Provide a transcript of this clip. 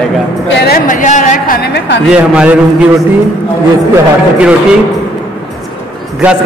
कह रहे हैं मजा आ रहा है खाने में, खाने। ये हमारे रूम की रोटी, ये इसके हॉस्टल की रोटी।